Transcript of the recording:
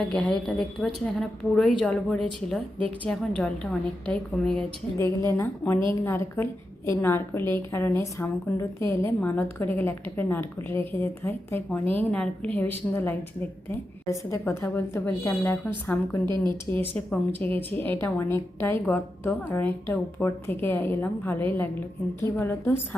গ্যাহারিটা দেখতে পাচ্ছেন, এখানে পুরোই জল ভরেছিল, দেখছি এখন জলটা অনেকটাই কমে গেছে। দেখলে না অনেক নারকেল, এই নারকেল এই কারণে শ্যামকুণ্ডতে এলে মানত করে গেলে একটা করে নারকেল রেখে যেতে হয়, তাই অনেক নারকেল, হেবি সুন্দর লাগছে দেখতে। তাদের সাথে কথা বলতে বলতে আমরা এখন শ্যামকুণ্ডের নিচে এসে পৌঁছে গেছি। এটা অনেকটাই গর্ত আর অনেকটা উপর থেকে এলাম, ভালোই লাগলো। কিন্তু কী বলতো,